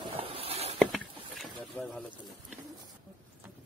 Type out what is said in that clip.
ভাই ভালো ছেলে।